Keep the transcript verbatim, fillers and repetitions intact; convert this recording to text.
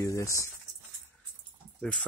Do this.